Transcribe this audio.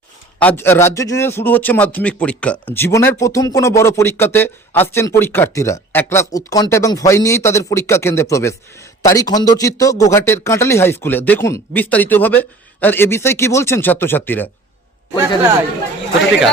আজ রাজ্য জুড়ে শুরু হচ্ছে মাধ্যমিক পরীক্ষা। জীবনের প্রথম কোনো বড় পরীক্ষাতে আসছেন পরীক্ষার্থীরা। একরাশ উৎকণ্ঠা এবং ভয় নিয়েই তাদের পরীক্ষা কেন্দ্রে প্রবেশ। তারই খণ্ডচিত্র গোঘাটের কাঁটালি হাই স্কুলে। দেখুন বিস্তারিতভাবে, আর এ বিষয়ে কি বলছেন ছাত্রছাত্রীরা। কোথা থেকে?